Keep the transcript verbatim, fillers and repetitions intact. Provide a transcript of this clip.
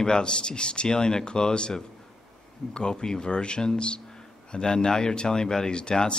About st- stealing the clothes of gopi virgins, and then now you're telling about he's dancing.